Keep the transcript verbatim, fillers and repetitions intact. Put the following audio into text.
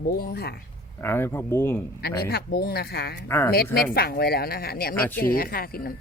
บุ้งค่ะ อ่าผักบุ้ง อันนี้ผักบุ้งนะคะ อ่า เม็ด ทุกท่าน เม็ดฝังไว้แล้วนะคะ เนี่ยเม็ด อ่ะชี้ อย่างเงี้ยค่ะสีน้ำ